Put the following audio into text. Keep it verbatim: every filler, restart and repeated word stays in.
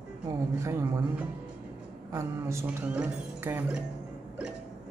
Ồ, vị khách này muốn ăn một số thứ kem.